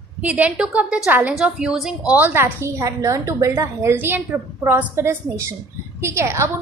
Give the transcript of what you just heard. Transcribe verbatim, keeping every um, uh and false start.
He then took up the challenge of using all that he had learned to build a healthy and prosperous nation. ठीक है, अब।